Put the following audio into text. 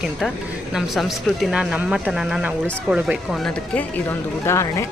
ನಮ್ಮ ಸಂಸ್ಕೃತಿನ, ನಮ್ಮತನನ ನಾವು ಉಳಿಸ್ಕೊಳ್ಬೇಕು ಅನ್ನೋದಕ್ಕೆ ಇದೊಂದು ಉದಾಹರಣೆ.